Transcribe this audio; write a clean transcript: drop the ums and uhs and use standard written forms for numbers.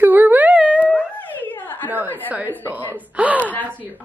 Who we're with? No, it's so cool. That's you.